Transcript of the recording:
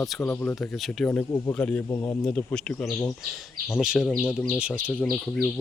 কাঁচকলা বলে থাকে, সেটি অনেক উপকারী এবং অন্যত পুষ্টিকর এবং মানুষের অন্যতম স্বাস্থ্যের জন্য খুবই।